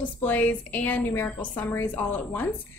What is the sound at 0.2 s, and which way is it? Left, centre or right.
A woman's voice, left.